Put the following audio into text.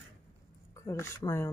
Karışmayan.